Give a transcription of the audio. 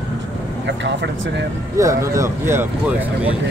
Have confidence in him? Yeah, no doubt. Yeah, of course. I mean,